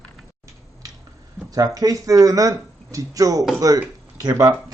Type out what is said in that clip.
자, 케이스는 뒤쪽을 개방.